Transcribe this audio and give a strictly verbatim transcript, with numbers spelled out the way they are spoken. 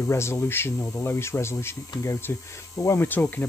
resolution or the lowest resolution it can go to. But when we're talking